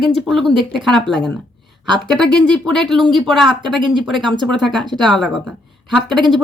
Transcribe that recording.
গেঞ্জি পরলে কিন্তু দেখতে খারাপ লাগে না। হাত কাটা গেঞ্জি পরে একটা লুঙ্গি পরা, হাত কাটা গেঞ্জি পরে গামছা পরে থাকা সেটা আলাদা কথা। হাত কাটা গেঞ্জি।